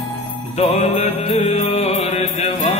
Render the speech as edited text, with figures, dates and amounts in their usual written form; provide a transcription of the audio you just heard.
दौलत और जवान।